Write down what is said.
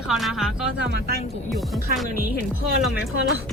เขานะคะ ก็จะมาตั้งอยู่ข้างๆตรงนี้เห็นพ่อเราไหมพ่อเรา